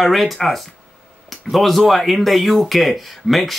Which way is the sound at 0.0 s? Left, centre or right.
Centre.